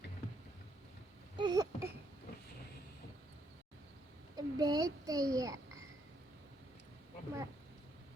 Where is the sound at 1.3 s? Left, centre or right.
Centre.